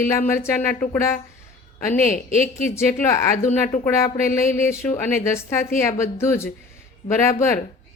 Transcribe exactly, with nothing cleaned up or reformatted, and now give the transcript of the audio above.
લીલા મરચાંના ટુકડા અને એક ઇંચ જેટલો આદુના ટુકડા આપણે લઈ લઈશું અને દસ્તાથી આ બધું જ બરાબર.